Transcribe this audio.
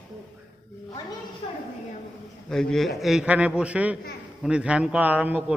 এই যে এইখানে বসে উনি ধ্যান করা আরম্ভ।